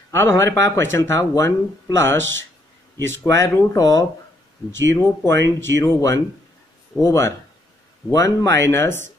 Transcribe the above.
अब हमारे पास क्वेश्चन था 1 plus square root of 0.01 over 1 minus।